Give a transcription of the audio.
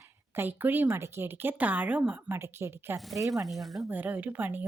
കൈക്കുഴി മടക്കി അടിക്കുക, താഴെ മടക്കി അടിക്കുക, അത്രയേ പണിയുള്ളൂ. വേറെ ഒരു പണിയും.